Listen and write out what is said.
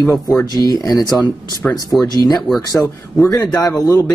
Evo 4G, and it's on Sprint's 4G network. So we're going to dive a little bit